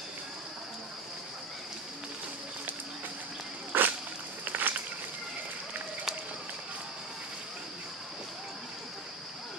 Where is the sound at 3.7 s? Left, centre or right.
Right.